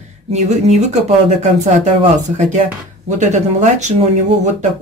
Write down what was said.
Не выкопала до конца, оторвался. Хотя вот этот младший, но у него вот такой.